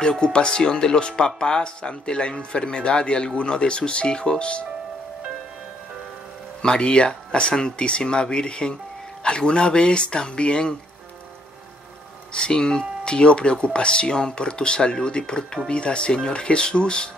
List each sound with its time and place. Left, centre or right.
0.0 s speech: left
6.6 s speech: left
12.4 s speech: left